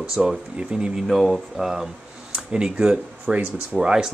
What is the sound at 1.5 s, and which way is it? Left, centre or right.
Speech, centre.